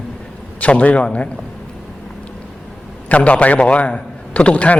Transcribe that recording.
ชมไว้ก่อนนะ คำต่อไปก็บอกว่าทุกๆท่าน